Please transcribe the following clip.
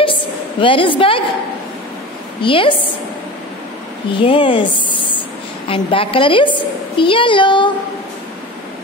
Where is bag? Yes? Yes. And bag color is yellow.